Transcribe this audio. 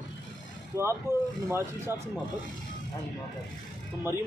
तो आपको नवाज शरीफ साहब से मोहब्बत? हाँ जी, मोहब्बत। तो मरियम।